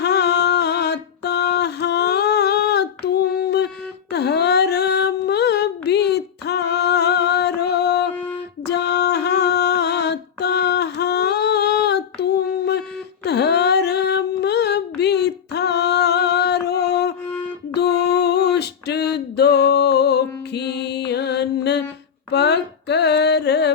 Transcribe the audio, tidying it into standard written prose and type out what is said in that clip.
तहाँ तुम धर्म बिथारो, जहाँ तहाँ तुम धर्म बिथारो, दुष्ट दोखियन पकड़।